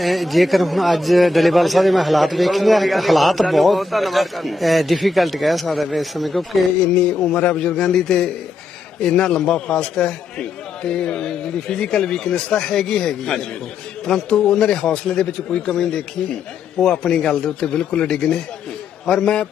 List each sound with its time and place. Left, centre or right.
0.0 s a man's voice: centre
6.9 s a man's voice: centre